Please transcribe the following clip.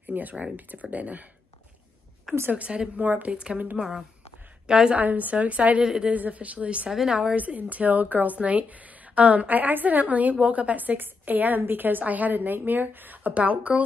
And yes, we're having pizza for dinner. I'm so excited. More updates coming tomorrow. Guys, I'm so excited. It is officially 7 hours until girls' night. I accidentally woke up at 6 a.m. because I had a nightmare about girls'